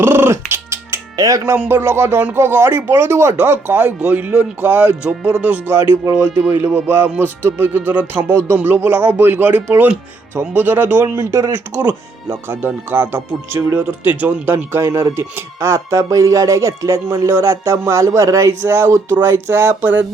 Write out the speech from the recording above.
एक नंबर लोका दणका गाडी पळवते वाट. काय बैलन, काय जबरदस्त गाडी पळवाल ते बैल बाबा. मस्त पैकी जरा थांबाव, दमलो बोला का बैलगाडी पळवून. थांबू जरा 2 मिनिटं रेस्ट करू लका. दणका आता पुढचे व्हिडिओ तर त्याच्याहून दणका येणार ते. आता बैलगाड्या घेतल्यात म्हणल्यावर आता माल भरायचा, उतरवायचा परत.